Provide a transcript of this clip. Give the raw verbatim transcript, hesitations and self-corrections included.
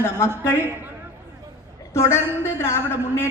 மக்கள் தொடர்ந்து திராவிட முன்னேற்ற.